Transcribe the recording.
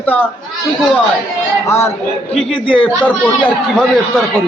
টুকু হয় আর কি কি দিয়ে ইফতার করি আর কিভাবে ইফতার করি।